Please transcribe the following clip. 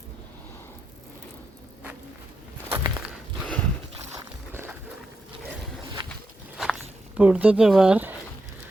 Burada da var.